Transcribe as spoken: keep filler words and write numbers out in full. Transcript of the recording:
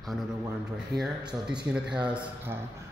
Another one right here. So this unit has uh,